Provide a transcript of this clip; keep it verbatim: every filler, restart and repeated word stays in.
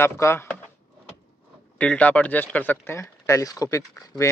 आपका टिल्ट आप एडजस्ट कर सकते हैं टेलीस्कोपिक वे।